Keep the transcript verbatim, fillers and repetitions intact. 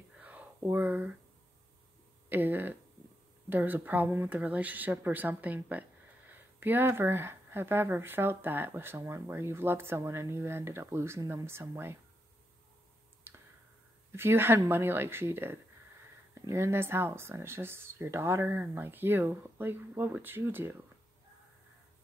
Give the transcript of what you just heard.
Or it, there was a problem with the relationship or something. But if you ever have ever felt that with someone, where you've loved someone and you ended up losing them some way, if you had money like she did, and you're in this house and it's just your daughter and like you, like what would you do?